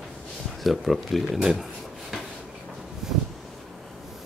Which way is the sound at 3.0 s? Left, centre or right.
Centre.